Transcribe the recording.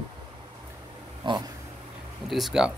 Ó, vou desligar.